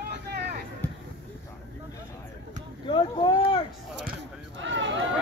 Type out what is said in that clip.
Good boards!